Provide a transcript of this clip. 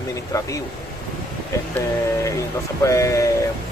Administrativo. Y entonces pues.